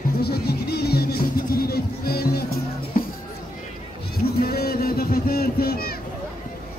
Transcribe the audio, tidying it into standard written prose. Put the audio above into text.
Bac ad iknili, bac ad iknili ayt Mlil. Tfugla-yad taxatart.